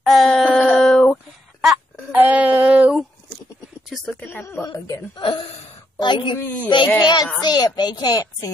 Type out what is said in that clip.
Uh-oh. Uh-oh. Just look at that butt again. Like, they can't see it. They can't see.